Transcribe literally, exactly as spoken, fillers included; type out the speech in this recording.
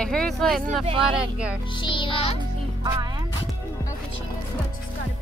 Who's letting the flathead go? Sheena. I am. Okay, Sheena's got just got a